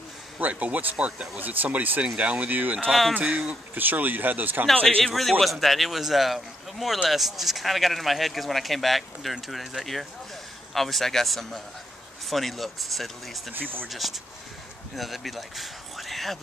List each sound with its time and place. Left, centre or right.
0.4 s speech: right
1.4 s speech: right
2.9 s speech: centre
3.3 s speech: centre
3.7 s speech: right
5.0 s speech: centre
13.5 s speech: right
13.8 s speech: centre